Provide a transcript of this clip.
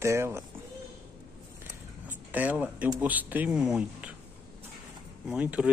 Tela. A tela eu gostei muito. Muito.